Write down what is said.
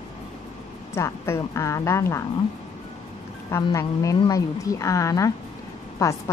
จะเติม r ด้านหลัง ตำแหน่งเน้นมาอยู่ที่ r นะ past.